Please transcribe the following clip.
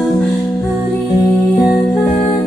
降り上が。